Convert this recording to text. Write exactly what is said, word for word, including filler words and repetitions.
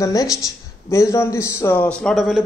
The next, based on this uh, slot available.